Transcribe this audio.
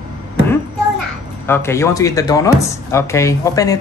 Donut. Okay, you want to eat the donuts? Okay, open it.